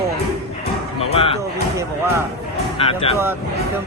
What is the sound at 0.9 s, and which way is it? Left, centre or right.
Music, centre.